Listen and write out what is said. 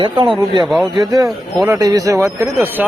91 રૂપિયા ભાવ થયો છે. ક્વોલિટી વિશે વાત કરીએ તો.